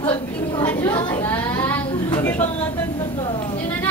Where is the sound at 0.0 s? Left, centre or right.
Centre.